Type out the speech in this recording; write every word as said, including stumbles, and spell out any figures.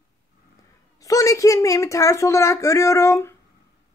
Son iki ilmeğimi ters olarak örüyorum.